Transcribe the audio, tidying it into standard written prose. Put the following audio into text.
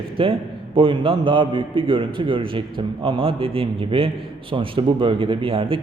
De boyundan daha büyük bir görüntü görecektim. Ama dediğim gibi sonuçta bu bölgede bir yerde.